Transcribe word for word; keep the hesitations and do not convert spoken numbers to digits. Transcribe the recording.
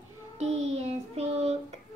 D is pink.